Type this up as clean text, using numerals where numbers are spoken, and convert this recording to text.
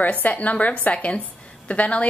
For a set number of seconds, the Ventilator